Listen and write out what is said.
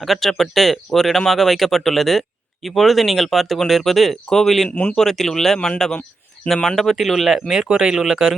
அகற்றப்பட்டு ஒரு இடமாக வைக்கப்பட்டுள்ளது. இப்பொழுது நீங்கள் பார்த்து கொண்டிருப்பது கோவிலின் முன்புறத்தில் உள்ள மண்டபம். இந்த மண்டபத்தில் உள்ள மேற்கூரையில் உள்ள.